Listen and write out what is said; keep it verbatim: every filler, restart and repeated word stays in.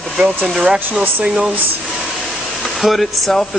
The built-in directional signals. Hood itself